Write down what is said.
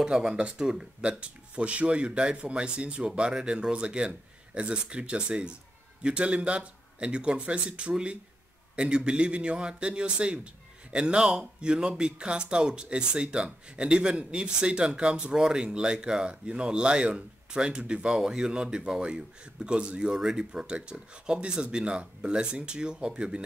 Have understood that for sure you died for my sins, you were buried and rose again, as the scripture says. You tell him that and you confess it truly and you believe in your heart, then you're saved. And now you'll not be cast out as Satan. And even if Satan comes roaring like a lion trying to devour, he will not devour you because you're already protected. Hope this has been a blessing to you. Hope you've been